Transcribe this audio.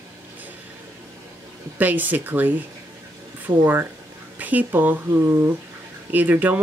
Basically, for people who either don't